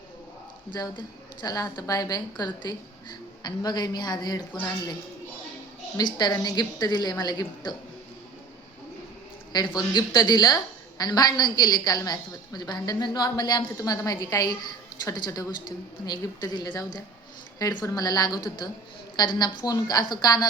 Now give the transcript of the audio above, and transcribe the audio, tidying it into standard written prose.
जाऊ द्या, चला आता बाय बाय करते. आणि बघा, मी आज हेडफोन आणले. मिस्टरांनी गिफ्ट दिले मला, gift, headphone gift दिलं आणि भांडण केले काल माझ्यासोबत. म्हणजे भांडण म्हणजे नॉर्मली आमचं तुम्हाला माहिती, काही छोट्या छोट्या गोष्टी. पण हे गिफ्ट दिले, जाऊ द्या. हेडफोन मला लागत होतं, कारण ना फोन असं कानाला.